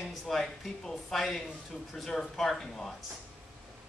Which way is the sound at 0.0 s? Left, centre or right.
Centre.